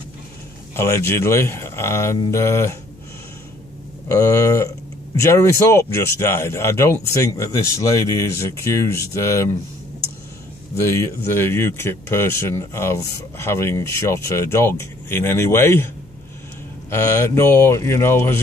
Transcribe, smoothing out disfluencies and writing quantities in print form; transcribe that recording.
Allegedly. And Jeremy Thorpe just died. I don't think that this lady is accused the UKIP person of having shot her dog in any way. Nor, you know, has